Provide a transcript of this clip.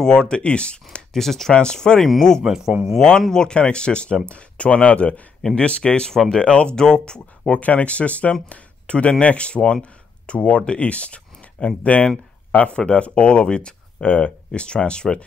Toward the east. This is transferring movement from one volcanic system to another. In this case, from the Elsdorp volcanic system to the next one toward the east. And then after that, all of it is transferred.